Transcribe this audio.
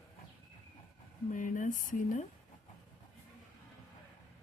ಮೆಣಸಿನ.